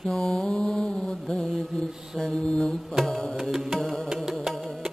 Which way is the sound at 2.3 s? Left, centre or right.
Left.